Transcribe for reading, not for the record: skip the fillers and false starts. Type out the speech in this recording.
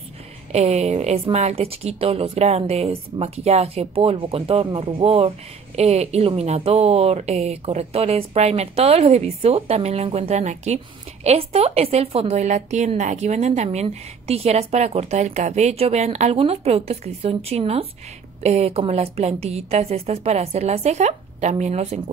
Esmaltes chiquitos, los grandes, maquillaje, polvo, contorno, rubor, iluminador, correctores, primer, todo lo de Bissú también lo encuentran aquí. Esto es el fondo de la tienda. Aquí venden también tijeras para cortar el cabello. Vean algunos productos que son chinos, como las plantillitas estas para hacer la ceja, también los encuentran.